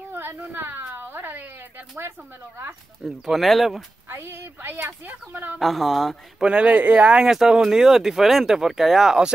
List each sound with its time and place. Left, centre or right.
0.1 s a woman's voice: right
2.0 s speech: right
3.3 s speech: centre
4.1 s speech: right
5.0 s speech: right
5.6 s speech: centre
6.4 s speech: right
7.2 s speech: centre